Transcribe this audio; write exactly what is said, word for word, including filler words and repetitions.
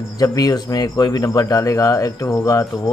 जब भी उसमें कोई भी नंबर डालेगा, एक्टिव होगा तो वो।